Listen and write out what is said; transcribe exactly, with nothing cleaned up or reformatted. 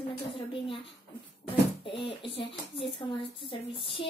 Do zrobienia, że dziecko może to zrobić.